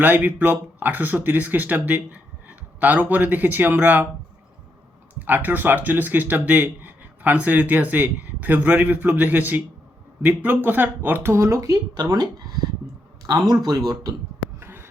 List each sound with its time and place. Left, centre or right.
0.0 s speech: right
5.2 s speech: right
13.2 s speech: right
14.6 s a sound: right